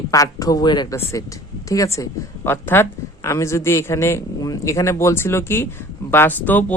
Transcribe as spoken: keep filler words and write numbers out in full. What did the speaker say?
পাঠ্য বইয়ের একটা সেট, ঠিক আছে? অর্থাৎ আমি যদি এখানে এখানে বলছিল কি বাস্তব।